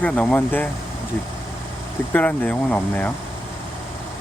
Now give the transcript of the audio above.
넘었는데 아직 특별한 내용은 없네요.